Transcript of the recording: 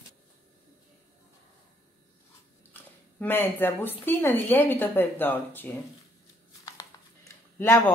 Mezza bustina di lievito per dolci.